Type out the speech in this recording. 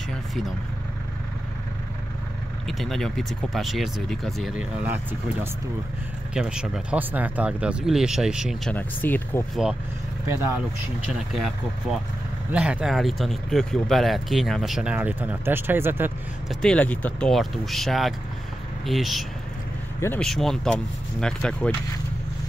Ilyen finom. Itt egy nagyon pici kopás érződik, azért látszik, hogy azt kevesebbet használták, de az ülései sincsenek szétkopva, pedálok sincsenek elkopva, lehet állítani, tök jó, be lehet kényelmesen állítani a testhelyzetet, tehát tényleg itt a tartósság, és ja, nem is mondtam nektek, hogy